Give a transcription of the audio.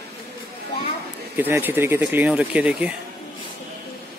कितने अच्छी तरीके से क्लीन हो रखी है देखिए।